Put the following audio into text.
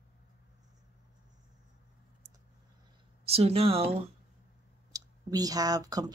So now we have completed.